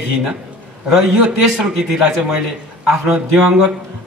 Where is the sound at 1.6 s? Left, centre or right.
Centre.